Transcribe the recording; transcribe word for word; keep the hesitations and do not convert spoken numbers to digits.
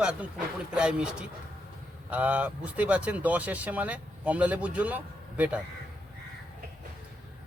একদম পুরোপুরি প্রায় মিষ্টি। আহ, বুঝতেই পারছেন, দশ এসছে মানে কমলা লেবুর জন্য বেটার।